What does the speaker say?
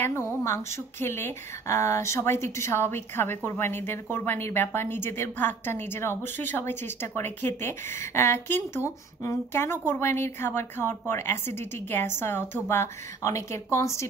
কেন মাংস খেলে সবাই তো একটু স্বাভাবিক খাবে, কোরবানির ব্যাপার, নিজেদের ভাগটা নিজেরা অবশ্যই সবাই চেষ্টা করে খেতে, কিন্তু কেন কোরবানির খাবার খাওয়ার পর অ্যাসিডিটি, গ্যাস হয় অথবা অনেকের কনস্টিপেশন?